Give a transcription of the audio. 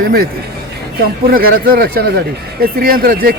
मिळते संपूर्ण घराचं रक्षणासाठी. हे श्रीयंत्र जे.